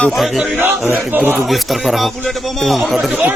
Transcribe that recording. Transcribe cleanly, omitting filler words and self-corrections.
থাকে তাদেরকে দ্রুত গ্রেফতার করা হোক এবং তাদেরকে।